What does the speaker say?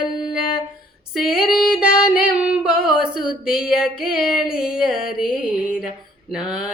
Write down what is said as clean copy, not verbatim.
ಸೇರಿದನೆಂಬೋ ಸುದ್ದಿಯ ಕೇಳಿಯರೀರ.